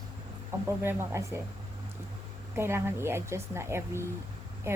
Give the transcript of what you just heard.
Ang problema kasi, kailangan i-adjust na every